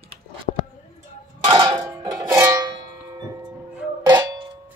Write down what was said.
(no speech)